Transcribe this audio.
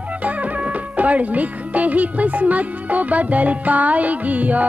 पढ़ लिख के ही किस्मत को बदल पाएगी।